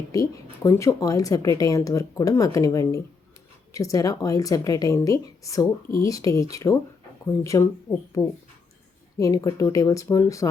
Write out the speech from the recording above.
పెట్టి కొంచెం oil separate అయ్యేంత వరకు కూడా మగ్గనివ్వండి. చూసారా, ఆయిల్ సెపరేట్ అయింది. సో ఈ స్టేజ్లో కొంచెం ఉప్పు, నేను ఒక 2 టేబుల్ స్పూన్.